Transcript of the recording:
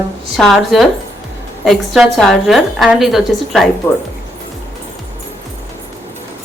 Charger, extra charger. And ఇది వచ్చేసి tripod.